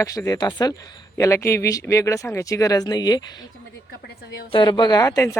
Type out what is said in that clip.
लक्ष देत असेल, याला काही वेगळं सांगायची गरज नाही आहे. याच्यामध्ये कपड्याचा व्यवसाय. तर बघा त्यांचा.